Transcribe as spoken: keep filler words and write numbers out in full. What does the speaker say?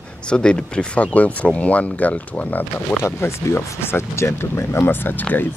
So they'd prefer going from one girl to another. What advice do you have for such gentlemen ama such guys?